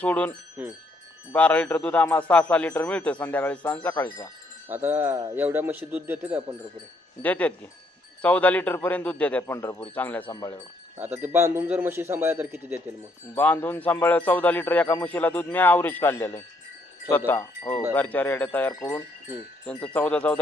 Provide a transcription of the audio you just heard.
सोडून 12 लिटर दूध आम्हाला 6-6 लिटर मिळतं, संध्याकाळी 6 आणि सकाळी 6. आता एवढ्या म्हशी दूध देते का पंढरपूर? देतात की, 14 लिटर पर्यंत दूध देतात पंढरपुरी चांगल्या सांभाळ्यावर. आता ते बांधून जर म्हशी सांभाळ्या तर किती देतील मग? बांधून सांभाळ्यावर 14 लिटर एका म्हशीला दूध मी आवरेज काढलेलं आहे स्वतः. हो, घरच्या रेड्या तयार करून त्यांचं 14-14.